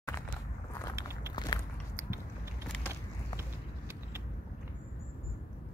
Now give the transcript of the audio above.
(no speech)